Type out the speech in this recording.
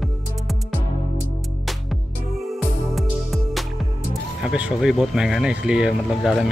यहाँ पे स्ट्रॉबेरी बहुत महंगा है ना, इसलिए मतलब ज़्यादा।